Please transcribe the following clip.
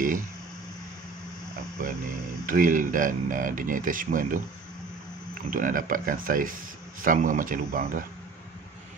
Apa ni, drill dan dia punya attachment tu untuk nak dapatkan saiz sama macam lubang tu lah.